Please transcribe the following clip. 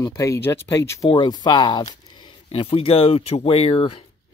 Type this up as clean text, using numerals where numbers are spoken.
On the page, that's page 405. And if we go to where